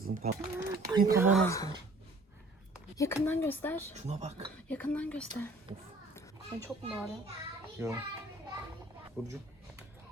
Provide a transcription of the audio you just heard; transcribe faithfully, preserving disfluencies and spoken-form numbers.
Ay, kavanozlar. Yakından göster. Şuna bak. Yakından göster. Ben çok mu bağırıyorum? Yo. Burcu.